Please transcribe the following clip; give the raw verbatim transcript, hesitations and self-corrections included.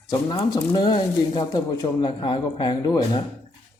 สมน้ำสมเนื้อจริงๆครับท่านผู้ชมราคาก็แพงด้วยนะ